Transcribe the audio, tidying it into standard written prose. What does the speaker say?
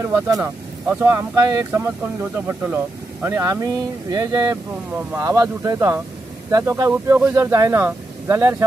वचना असो आमकां एक समज करून घेवचो पडटलो. आनी आमी हे जे आवाज उठयता ताचो कांय उपयोगूय जर जायना जाल्यार.